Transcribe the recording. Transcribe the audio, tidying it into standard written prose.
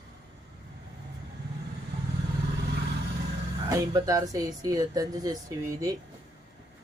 56 size, 25 chest വീതി.